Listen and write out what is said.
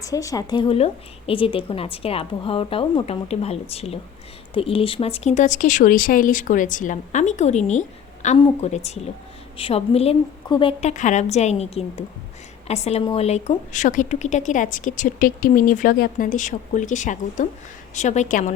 সাথে হলো এই যে দেখুন, আজকের আবহাওয়াটাও মোটামুটি ভালো ছিল। তো ইলিশ মাছ কিন্তু আজকে সরিষা ইলিশ করেছিলাম, আমি করিনি, আম্মু করেছিল। সব মিলে খুব একটা খারাপ যায়নি কিন্তু। আসসালামু আলাইকুম, শখের টুকিটাকির আজকের ছোট্ট একটি মিনি ভ্লগে আপনাদের সকলকে স্বাগতম। সবাই কেমন